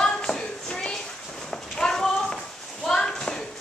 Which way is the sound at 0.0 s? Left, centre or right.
Centre.